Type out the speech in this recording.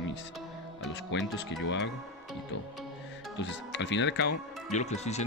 A los cuentos que yo hago y todo. Entonces, al final de cabo, yo lo que le estoy diciendo